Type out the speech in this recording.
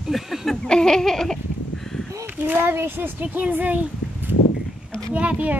You love your sister Kinsley? You happy?